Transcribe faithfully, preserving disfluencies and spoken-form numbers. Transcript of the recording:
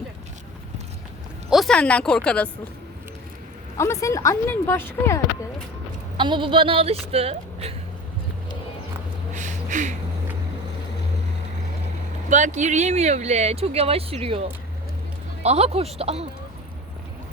O senden korkar asıl. Ama senin annen başka yerde. Ama bu bana alıştı. Bak yürüyemiyor bile. Çok yavaş yürüyor. Aha koştu. Aha.